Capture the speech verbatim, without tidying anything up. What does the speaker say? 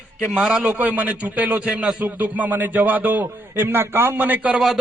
કે મારા લોકોએ મને ચૂંટેલો છે, એમના સુખ દુઃખમાં મને જવા દો, એમના કામ મને કરવા દો.